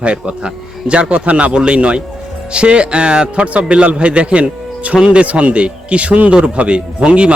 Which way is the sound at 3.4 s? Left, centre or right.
Right.